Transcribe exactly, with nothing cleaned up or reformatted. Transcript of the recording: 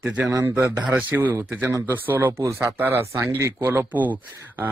त्याच्यानंतर धाराशिव, त्याच्यानंतर सोलापूर, सातारा, सांगली, कोल्हापूर.